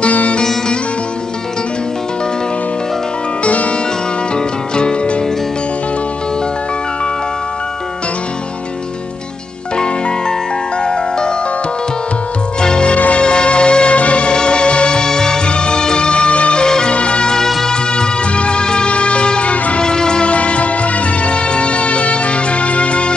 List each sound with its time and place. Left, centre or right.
0.0 s music: left
3.4 s music: left
4.7 s music: left
10.9 s music: centre
12.6 s music: left
12.9 s music: left
13.2 s music: left
14.3 s music: left
16.6 s music: centre; by 19.8 s left
19.8 s music: centre